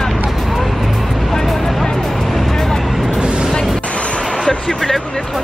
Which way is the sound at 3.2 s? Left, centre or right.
Right.